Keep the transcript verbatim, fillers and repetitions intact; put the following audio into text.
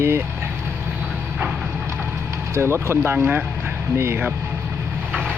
เจอรถคนดังฮะ นี่ครับ